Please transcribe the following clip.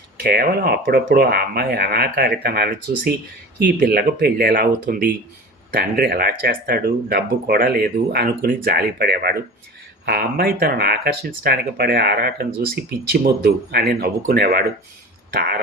కేవలం అప్పుడప్పుడు ఆ అమ్మాయి అనాకారితనాన్ని చూసి ఈ పిల్లకు పెళ్ళి ఎలా అవుతుంది, తండ్రి ఎలా చేస్తాడు, డబ్బు కూడా లేదు అనుకుని జాలిపడేవాడు. ఆ అమ్మాయి తనను ఆకర్షించడానికి పడే ఆరాటం చూసి పిచ్చి మొద్దు అని నవ్వుకునేవాడు. తార.